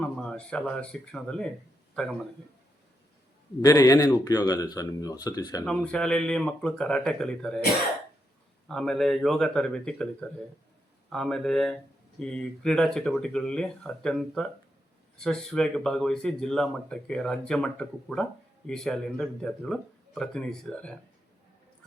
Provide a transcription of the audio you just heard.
ನಮ್ಮ ಶಾಲಾ ಶಿಕ್ಷಣದಲ್ಲಿ ತಗೊಂಬಂದಿದ್ದೀವಿ. ಬೇರೆ ಏನೇನು ಉಪಯೋಗ ಇದೆ ಸರ್ ನಿಮ್ಮ ವಸತಿ ಶಾಲೆ? ನಮ್ಮ ಶಾಲೆಯಲ್ಲಿ ಮಕ್ಕಳು ಕರಾಟೆ ಕಲಿತಾರೆ, ಆಮೇಲೆ ಯೋಗ ತರಬೇತಿ ಕಲಿತಾರೆ, ಆಮೇಲೆ ಈ ಕ್ರೀಡಾ ಚಟುವಟಿಕೆಗಳಲ್ಲಿ ಅತ್ಯಂತ ಯಶಸ್ವಿಯಾಗಿ ಭಾಗವಹಿಸಿ ಜಿಲ್ಲಾ ಮಟ್ಟಕ್ಕೆ, ರಾಜ್ಯ ಮಟ್ಟಕ್ಕೂ ಕೂಡ ಈ ಶಾಲೆಯಿಂದ ವಿದ್ಯಾರ್ಥಿಗಳು ಪ್ರತಿನಿಧಿಸಿದ್ದಾರೆ.